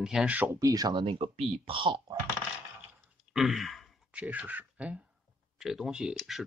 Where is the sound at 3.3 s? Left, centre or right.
Centre.